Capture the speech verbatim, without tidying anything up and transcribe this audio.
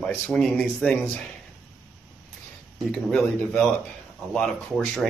By swinging these things, you can really develop a lot of core strength.